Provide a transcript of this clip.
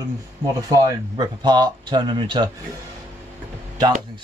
Modify and rip apart, turn them into dancing.